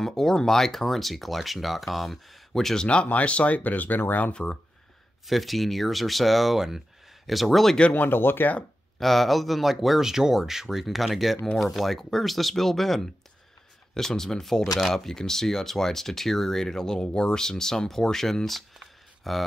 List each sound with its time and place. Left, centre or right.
0.0 s speech: centre; by 4.0 s left
4.3 s speech: left
5.2 s speech: centre
7.9 s speech: left
9.0 s speech: centre